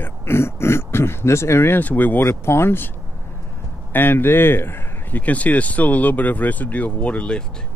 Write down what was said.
This area is where water ponds, and there you can see there's still a little bit of residue of water left.